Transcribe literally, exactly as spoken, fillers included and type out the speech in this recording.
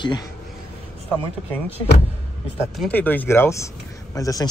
Está muito quente, está trinta e dois graus, mas a sensação